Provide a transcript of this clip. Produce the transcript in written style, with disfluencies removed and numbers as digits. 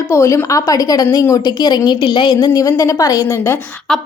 പോലും ആ പടി കടന്ന് ഇങ്ങോട്ടേക്ക് ഇറങ്ങിയിട്ടില്ല എന്ന് നിവൻ തന്നെ പറയുന്നുണ്ട്.